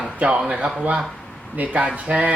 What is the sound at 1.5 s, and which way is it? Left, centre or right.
Speech, right.